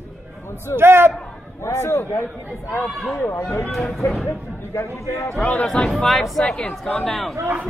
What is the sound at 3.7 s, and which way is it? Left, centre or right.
Speech, centre.